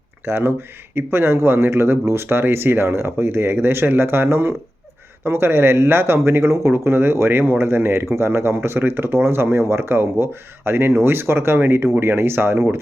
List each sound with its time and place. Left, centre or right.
0.3 s speech: right